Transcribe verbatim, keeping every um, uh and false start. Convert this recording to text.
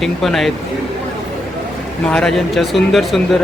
पण आहेत महाराजांच्या सुंदर सुंदर.